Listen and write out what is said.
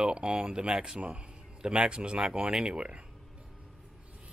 On the Maxima. The Maxima's not going anywhere.